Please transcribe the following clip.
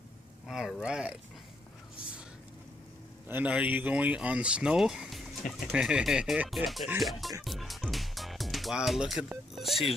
All right. And are you going on snow? Wow, look at, see.